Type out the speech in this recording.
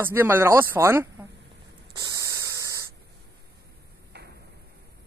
Dass wir mal rausfahren.